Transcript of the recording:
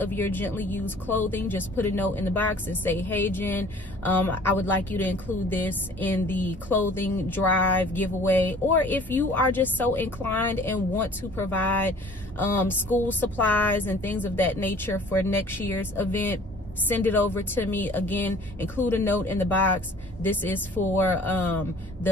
Of your gently used clothing, just put a note in the box and say, hey Jen, I would like you to include this in the clothing drive giveaway. Or if you are just so inclined and want to provide school supplies and things of that nature for next year's event, send it over to me. Again, include a note in the box. This is for the